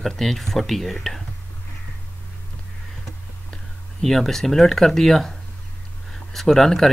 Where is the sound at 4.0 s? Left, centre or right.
Centre.